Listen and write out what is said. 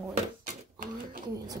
Give me a second.